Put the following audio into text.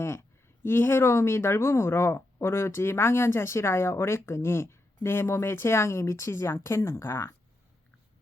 이 해로움이 넓음으로 오로지 망연자실하여 오래 끄니 내 몸에 재앙이 미치지 않겠는가.